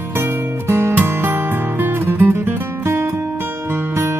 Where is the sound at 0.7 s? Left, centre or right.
Right.